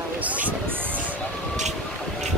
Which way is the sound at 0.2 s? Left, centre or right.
Right.